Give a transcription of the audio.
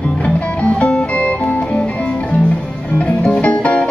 (no speech)